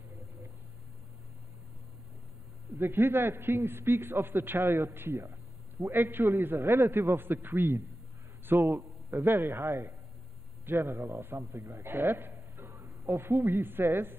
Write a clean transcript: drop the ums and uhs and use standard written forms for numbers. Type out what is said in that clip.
The Hittite king speaks of the charioteer, who actually is a relative of the queen, so a very high general or something like that, of whom he says,